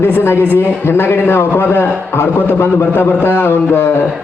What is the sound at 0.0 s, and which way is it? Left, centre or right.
A man's voice, left.